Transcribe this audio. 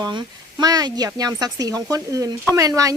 มาเหยียบย่ำศักดิ์ศรีของคนอื่นบ่แม่นว่า